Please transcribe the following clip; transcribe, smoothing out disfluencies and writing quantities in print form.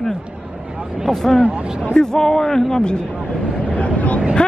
Of in ieder geval, laat me zitten.